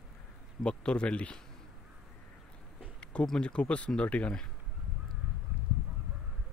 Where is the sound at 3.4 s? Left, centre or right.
Left.